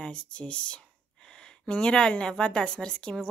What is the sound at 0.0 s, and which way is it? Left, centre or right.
A woman's voice, left.